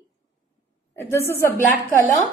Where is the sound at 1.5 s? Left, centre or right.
Left.